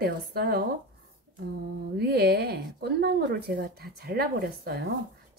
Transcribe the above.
되었어요. 위에 꽃망울을 제가 다 잘라 버렸어요.